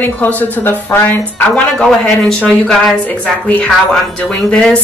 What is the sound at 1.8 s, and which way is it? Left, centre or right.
Speech, centre.